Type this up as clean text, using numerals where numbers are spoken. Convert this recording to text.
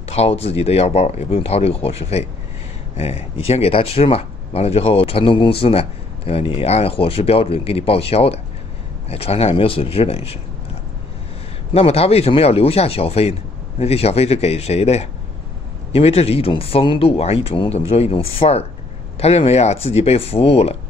掏自己的腰包，也不用掏这个伙食费。哎，你先给他吃嘛，完了之后，船东公司呢，对吧？你按伙食标准给你报销的，哎，船上也没有损失，等于是。那么他为什么要留下小费呢？那这小费是给谁的呀？因为这是一种风度啊，一种怎么说，一种范儿。他认为啊，自己被服务了。